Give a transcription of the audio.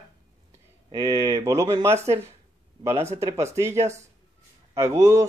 Volumen master, balance entre pastillas, agudos.